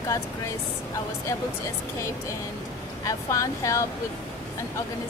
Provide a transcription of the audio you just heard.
God's grace, I was able to escape and I found help with an organization.